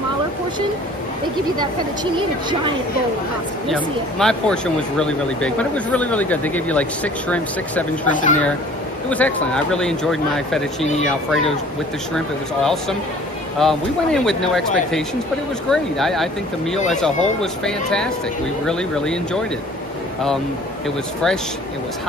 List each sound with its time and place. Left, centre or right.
3.6 s speech: centre
8.1 s speech: left
9.1 s speech: centre
13.6 s speech: centre